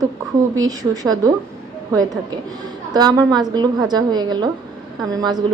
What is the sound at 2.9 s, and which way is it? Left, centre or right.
A woman's voice, centre.